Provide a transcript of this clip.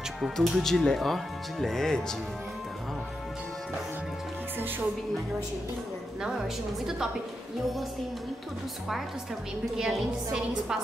Tipo, tudo de LED, ó, de LED e tal. O que você achou, Bi? Eu achei linda. Não, eu achei muito top. E eu gostei muito dos quartos também, porque além de serem espaçosos,